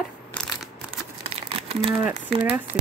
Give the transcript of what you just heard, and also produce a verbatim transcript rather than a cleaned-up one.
Now let's see what else.